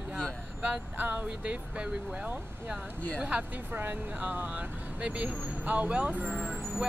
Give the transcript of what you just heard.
Yeah. But we live very well. Yeah. We have different maybe wealth.